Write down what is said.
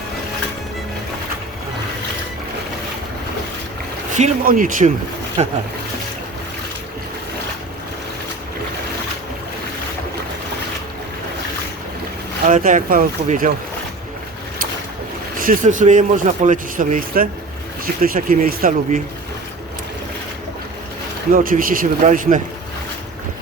Film o niczym. Ale tak jak Paweł powiedział, z czystym sumieniem można polecić to miejsce, jeśli ktoś takie miejsca lubi. No oczywiście się wybraliśmy.